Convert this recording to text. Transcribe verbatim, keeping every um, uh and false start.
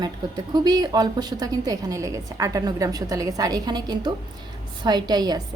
Add করতে। খুবই অল্প সুতা কিন্তু এখানে লেগেছে, আটান্ন গ্রাম সুতা লেগেছে। আর এখানে কিন্তু ছয়টাই আছে।